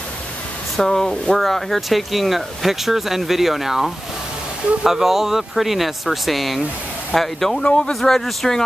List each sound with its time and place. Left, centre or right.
0.7 s speech: centre
7.6 s speech: left
7.9 s speech: centre